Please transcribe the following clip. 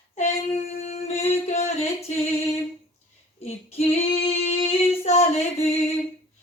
En büyük öğretim ikiz alevim.